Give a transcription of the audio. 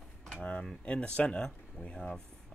In the centre we have